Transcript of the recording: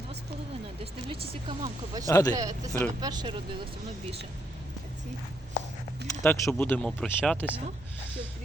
2,5 десь. Дивлячись, яка мамка, бачите, А де? це саме перше родилося, воно більше. А ці Так що будемо прощатися. Ну, ще.